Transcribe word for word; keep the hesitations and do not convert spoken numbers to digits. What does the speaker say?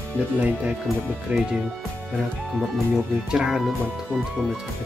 លើកលែងតែកម្រិតដឺក្រេយើងកម្រិតមីញោបយើងច្រើននឹងបានធ្ងន់ធ្ងន់ដោយសារតែ។